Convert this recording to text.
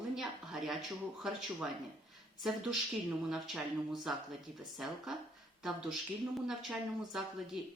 Гарячого харчування. Це в дошкільному навчальному закладі «Веселка» та в дошкільному навчальному закладі.